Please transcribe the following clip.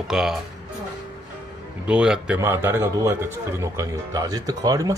か、どうやって、まあ誰がどうやって作るのかによって味って変わりま